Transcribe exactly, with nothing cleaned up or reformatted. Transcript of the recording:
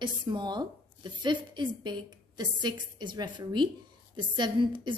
is small, the fifth is big, the sixth is referee, the seventh is